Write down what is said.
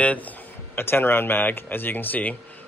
With a 10 round mag, as you can see.